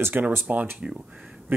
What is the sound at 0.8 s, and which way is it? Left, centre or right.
Speech, right.